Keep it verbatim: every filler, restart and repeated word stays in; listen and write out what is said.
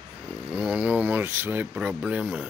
Ну, у него, может, свои проблемы.